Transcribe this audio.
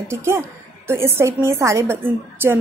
ठीक है। तो इस टाइप में ये सारे।